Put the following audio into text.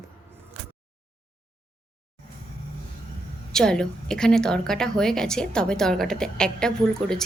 চলো, এখানে তরকাটা হয়ে গেছে। তবে তরকাটাতে একটা ভুল করেছি।